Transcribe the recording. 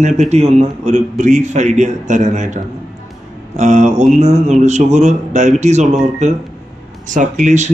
പറ്റി ഒരു brief idea തരാനായിട്ടാണ്. ഒന്ന്, നമ്മുടെ ഷുഗർ ഡയബറ്റീസ് ഉള്ളവർക്ക് സർക്കുലേഷൻ.